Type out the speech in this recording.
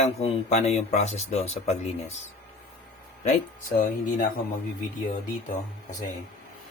Kung paano yung process doon sa paglinis. Right? So, hindi na ako mag-video dito kasi.